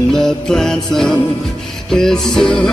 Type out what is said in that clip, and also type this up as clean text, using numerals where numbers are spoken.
The Plansome is soon.